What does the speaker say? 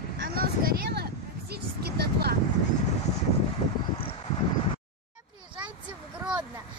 Оно сгорело практически дотла. Приезжайте в Гродно.